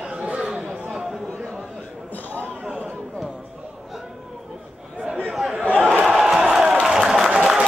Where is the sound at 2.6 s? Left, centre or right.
Right.